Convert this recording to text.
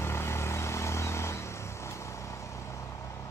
(no speech)